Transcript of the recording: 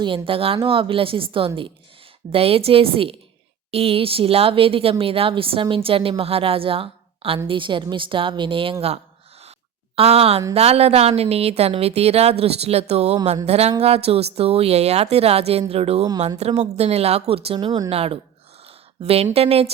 ఎంతగానో అభిలషిస్తోంది. దయచేసి ఈ శిలావేదిక మీద విశ్రమించండి మహారాజా అంది శర్మిష్ఠ వినయంగా. ఆ అందాల రాణిని తనివితీరా దృష్టిలతో మందరంగా చూస్తూ యయాతి రాజేంద్రుడు మంత్రముగ్ధునిలా కూర్చుని ఉన్నాడు. వెంటనే.